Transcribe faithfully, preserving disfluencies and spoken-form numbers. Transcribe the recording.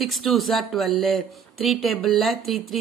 Six twos are twelve. Three டேபிளில் three three.